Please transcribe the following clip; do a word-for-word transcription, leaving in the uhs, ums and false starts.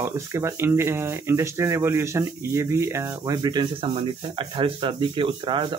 और उसके बाद इंडस्ट्रियल रेवोल्यूशन, ये भी वही ब्रिटेन से संबंधित है। अट्ठारहवीं शताब्दी के उत्तरार्ध।